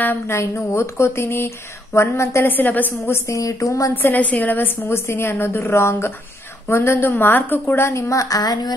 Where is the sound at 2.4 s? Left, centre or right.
Left.